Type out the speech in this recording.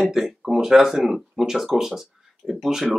Como se hacen muchas cosas. Puse los